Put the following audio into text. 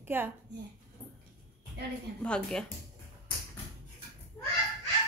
क्या भाग गया।